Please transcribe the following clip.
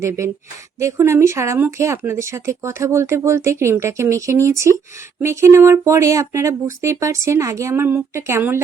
দেবেন। দেখুন, আমি সারা মুখে আপনাদের সাথে কথা বলতে বলতে ক্রিমটাকে মেখে নিয়েছি। মেখে নেওয়ার পরে আপনারা বুঝতেই পারছেন আগে আমার মুখটা কেমন।